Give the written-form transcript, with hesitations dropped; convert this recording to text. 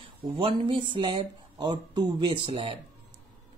One way slab और two way slab.